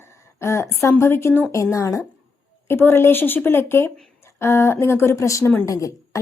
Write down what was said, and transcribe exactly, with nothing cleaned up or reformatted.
സംഭവിക്കുന്നു എന്നാണ്. ഇപ്പോൾ റിലേഷൻഷിപ്പിലൊക്കെ നിങ്ങൾക്കൊരു പ്രശ്നമുണ്ടെങ്കിൽ.